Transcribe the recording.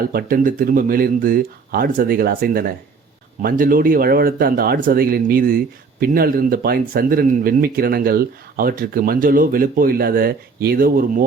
பட்டென்று திரும்ப மேலிருந்து ஆடு சதைகள் அசைந்தன. மஞ்சளோடிய வழவழத்த அந்த ஆடு சதைகளின் மீது பின்னால் இருந்த பாய்ந்த சந்திரனின் வெண்மை கிரணங்கள் அவற்றுக்கு மஞ்சளோ வெளுப்போ இல்லாத ஏதோ ஒரு.